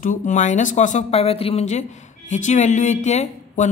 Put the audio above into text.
To minus cos of pi by three, म्हणजे ह्याची value येते.